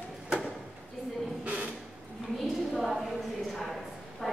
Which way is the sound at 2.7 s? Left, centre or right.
Centre.